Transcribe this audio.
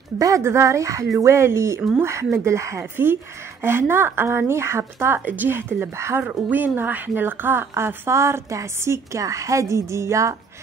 بعد ضريح الوالي محمد الحافي، هنا راني حابطة جهة البحر وين راح نلقى آثار تاع سكة حديدية.